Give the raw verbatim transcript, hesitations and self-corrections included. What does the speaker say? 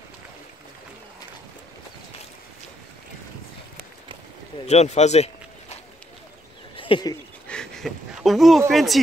John Faze. Ooh, fancy.